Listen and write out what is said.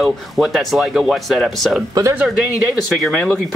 What that's like, go watch that episode. But there's our Danny Davis figure, man, looking